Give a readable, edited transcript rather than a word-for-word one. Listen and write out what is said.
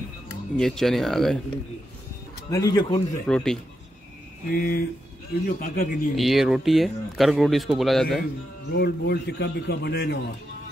ये चने आ गए, रोटी, ये रोटी है, कर्क रोटी इसको बोला जाता है। रोल बोल टिक्का बिक्का बनाए ना।